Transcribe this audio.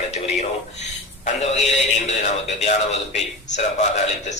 நடத்தி வருகிறோம். அந்த வகையிலே இன்று நமக்கு தியான வகுப்பை சிறப்பாக அளித்து.